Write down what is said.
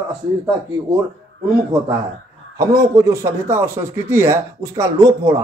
अश्लीलता की ओर उन्मुख होता है। हम लोगों को जो सभ्यता और संस्कृति है उसका लोप हो रहा।